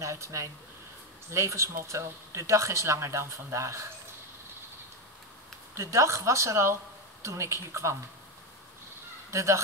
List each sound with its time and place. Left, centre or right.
0.0 s speech: right
5.8 s speech: right
9.3 s speech: right